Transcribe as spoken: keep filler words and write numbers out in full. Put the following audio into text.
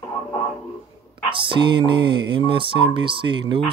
C N N, M S N B C, News.